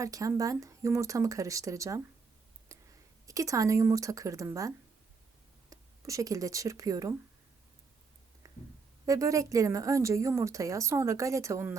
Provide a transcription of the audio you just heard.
Ben yumurtamı karıştıracağım. 2 tane yumurta kırdım ben. Bu şekilde çırpıyorum. Ve böreklerimi önce yumurtaya, sonra galeta ununa.